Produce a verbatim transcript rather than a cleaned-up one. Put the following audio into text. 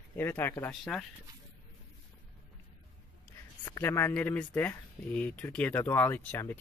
Evet arkadaşlar. Siklamenlerimiz de e, Türkiye'de doğal yetişen bir